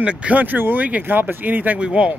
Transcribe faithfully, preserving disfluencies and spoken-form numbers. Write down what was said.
In a country where we can accomplish anything we want.